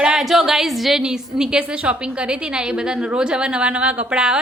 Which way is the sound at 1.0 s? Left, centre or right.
Centre.